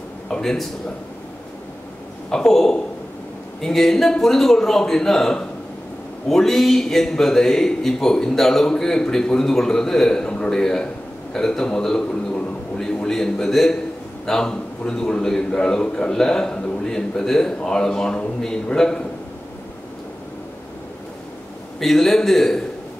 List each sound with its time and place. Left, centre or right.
0.3 s a man's voice: centre
2.2 s a man's voice: centre
12.1 s a sound: centre
12.7 s a man's voice: centre
21.7 s a man's voice: centre